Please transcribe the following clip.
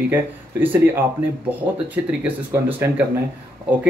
ठीक है, तो इसलिए आपने बहुत अच्छे तरीके से इसको अंडरस्टैंड करना है। ओके।